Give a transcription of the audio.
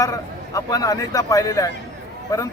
आपण अनेकदा पाहिलेले आहेत, परंतु.